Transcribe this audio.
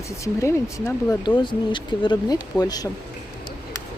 27 гривень ціна була до знижки. Виробник Польща.